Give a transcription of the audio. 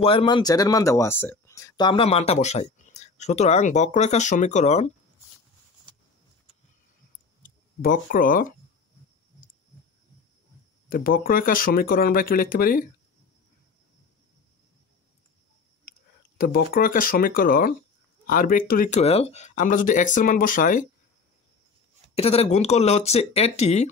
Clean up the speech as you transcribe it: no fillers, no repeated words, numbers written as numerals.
Y এর মান, Z এর মান দেওয়া আছে। তো আমরা মানটা বসাই। সুতরাং বক্ররেখার সমীকরণ, বক্ররেখার সমীকরণ আমরা কি লিখতে পারি? তো বক্ররেখার সমীকরণ আর ভেক্টর ইকুয়াল, আমরা যদি এক্স এর মান বসাই, এটা দ্বারা গুণ করলে হচ্ছে এটি।